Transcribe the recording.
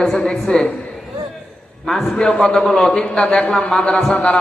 দেখছেন? আজকেও কতগুলো তিনটা দেখলাম মাদ্রাসা তারা।